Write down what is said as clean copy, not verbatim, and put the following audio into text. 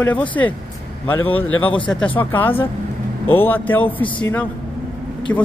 Você. Vai levar você até sua casa ou até a oficina que você.